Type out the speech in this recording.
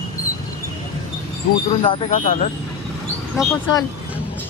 तू उतरून जाते का चालत? नको, चल.